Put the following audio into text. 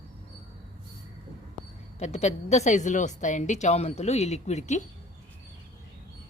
పెద్ద పెద్ద సైజులో వస్తాయండి చామంతులు ఈ లిక్విడ్కి.